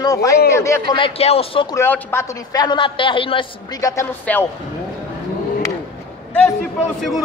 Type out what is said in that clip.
Não vai entender como é que é, eu sou cruel, te bato no inferno na terra e nós briga até no céu. Esse foi o segundo.